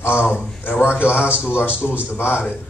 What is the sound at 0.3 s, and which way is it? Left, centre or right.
Speech, left.